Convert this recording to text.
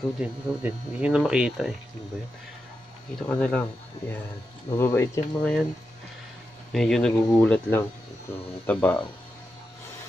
Ikaw din, ikaw din. Hindi nyo na makita eh. Ano ba yun? Dito ka na lang. Yan. Mababait yan mga yan. Medyo nagugulat lang. Ito, ang tabao.